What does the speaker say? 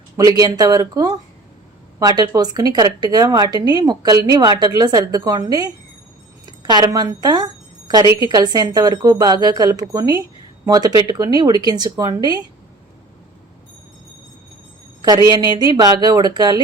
ములిగేంత వరకు వాటర్ పోసుకుని కరెక్ట్గా వాటిని ముక్కల్ని వాటర్లో సర్దుకోండి. కారం అంతా కర్రీకి కలిసేంత వరకు బాగా కలుపుకుని మూత పెట్టుకుని ఉడికించుకోండి. కర్రీ అనేది బాగా ఉడకాలి.